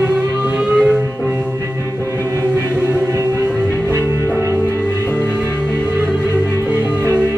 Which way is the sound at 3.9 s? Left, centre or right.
Right.